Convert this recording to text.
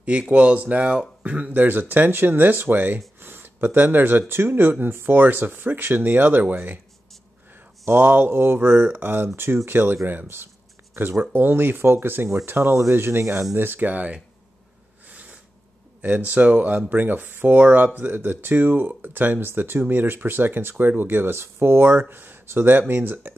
Equals, now there's a tension this way, but then there's a 2 Newton force of friction the other way, all over 2 kilograms, because we're only focusing, we're tunnel visioning on this guy. And so bring a 4 up, the 2 times the 2 meters per second squared will give us 4. So that means